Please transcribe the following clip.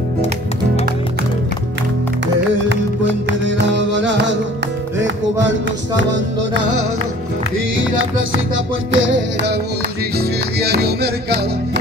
El puente del Alvarado dejó barcos abandonados y la placita puestera, bullicio y diario mercado.